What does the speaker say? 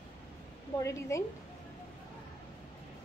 Body design.